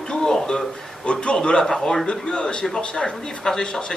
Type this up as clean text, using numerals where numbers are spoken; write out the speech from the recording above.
Autour de la parole de Dieu. C'est pour ça, je vous dis, frères et sœurs, c'est